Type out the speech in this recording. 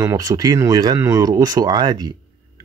مبسوطين ويغنوا ويرقصوا عادي.